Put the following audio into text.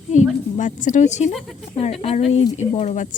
এই বাচ্চাটাও ছিল আর আরও এই বড় বাচ্চা।